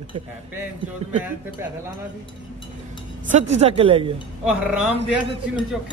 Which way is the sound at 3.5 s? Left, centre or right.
Right.